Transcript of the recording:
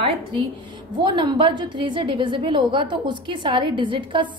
3। वो नंबर जो 3 से डिविजिबल होगा तो उसकी सारी डिजिट का।